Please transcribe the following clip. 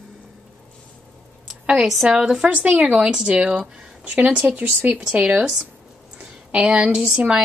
Okay, so the first thing you're going to do is you're going to take your sweet potatoes, and you see my